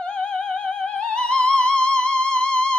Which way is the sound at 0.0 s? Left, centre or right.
Centre.